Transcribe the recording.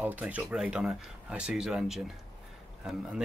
Alternator upgrade on a Isuzu engine, and